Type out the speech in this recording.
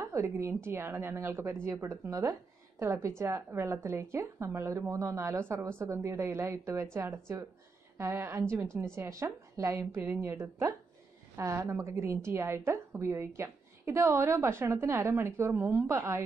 ഒരു green tea ആണ് ഞാൻ നിങ്ങൾക്ക് പരിചയപ്പെടുത്തുന്നത്. തിളപ്പിച്ച വെള്ളത്തിലേക്ക് നമ്മൾ ഒരു മൂന്നോ നാലോ സർവ്വസുഗന്ധിയുടെ ഇല ഇട്ട് വെച്ച് അടച്ച് 5 മിനിറ്റിന് ശേഷം ലൈം പിഴിഞ്ഞെടുത്ത് നമുക്ക് ഗ്രീൻ ടീ ആയിട്ട് ഉപയോഗിക്കാം. ഇത് ഓരോ ഭക്ഷണത്തിന് അരമണിക്കൂർ മുമ്പ് ആയിട്ട്.